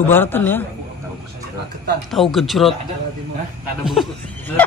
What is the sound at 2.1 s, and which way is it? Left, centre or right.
Speech, centre.